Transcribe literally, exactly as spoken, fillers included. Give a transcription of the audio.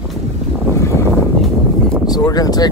So we're gonna take